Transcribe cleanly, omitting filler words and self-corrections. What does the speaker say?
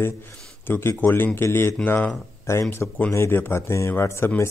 क्योंकि कॉलिंग के लिए इतना टाइम सबको नहीं दे पाते हैं। व्हाट्सएप।